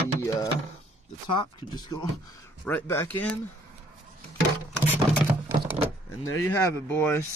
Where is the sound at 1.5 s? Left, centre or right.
Centre.